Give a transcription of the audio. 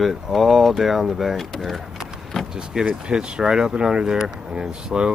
It all down the bank there. Just get it pitched right up and under there, and then slow.